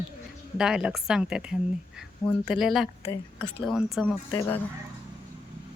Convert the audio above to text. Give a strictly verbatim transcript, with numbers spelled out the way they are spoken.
Dialogue सांगतात ह्यांनी. ऊन तर लय लागतंय, कसलं ऊन चमकतंय बघा.